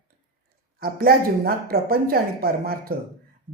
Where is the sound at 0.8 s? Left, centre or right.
Right.